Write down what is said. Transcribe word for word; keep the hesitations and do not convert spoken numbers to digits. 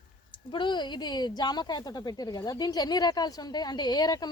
ఇప్పుడు ఇది జామకాయ తోట పెట్టారు కదా, దీంట్లో ఎన్ని రకాలు ఉంటాయి? అంటే ఏ రకం?